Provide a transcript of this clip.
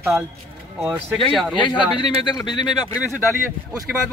और शिक्षा, यही हाल बिजली में देख लो, बिजली में भी आप ग्रीवेंसेस डालिए, उसके बाद।